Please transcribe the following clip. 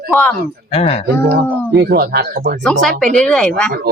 พร้อม เห็นบ่ มีโทรทัศน์เขาเบิ่ง สงสัยไปเรื่อยๆ ว่ะ